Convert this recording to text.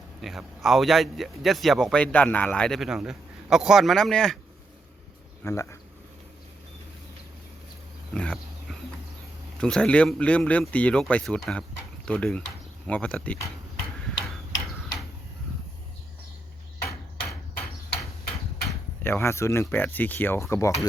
นี่ครับ เอาอย่าเสียบออกไปด้านหน้าหลายได้อพี่น้องเด้อเอาค้อนมานำเนี่ย นั่นแหละ นะครับ สงสัยลืมตีลงไปสุดนะครับ ตัวดึงหัวพลาสติก L5018 สีเขียวกระบอกเหลือง